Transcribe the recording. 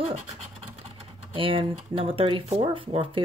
And number 34 for